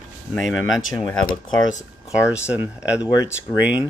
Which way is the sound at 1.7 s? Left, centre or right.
Left.